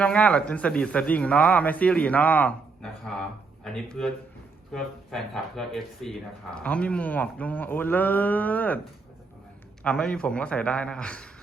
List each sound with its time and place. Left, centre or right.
0.0 s speech: centre
9.8 s speech: centre